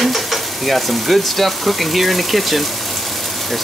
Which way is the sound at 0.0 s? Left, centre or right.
Centre.